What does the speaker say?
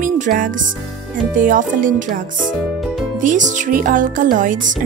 Drugs, and theophylline drugs. These three alkaloids are